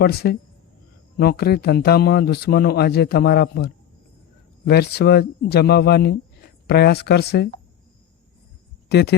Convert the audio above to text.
પડશે. નોકરી ધંધામાં દુશ્મનો આજે તમારા પર વર્ચસ્વ જમાવવાની પ્રયાસ કરશે. તેથી.